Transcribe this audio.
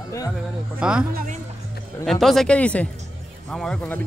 ¿Ah? Entonces, ¿qué dice? Vamos a ver con la.